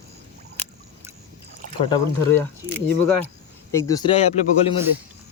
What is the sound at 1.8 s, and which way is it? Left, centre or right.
Speech, centre.